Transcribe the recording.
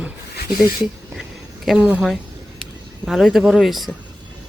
দেখি কেমন হয়, ভালোই তো বড় হয়েছে।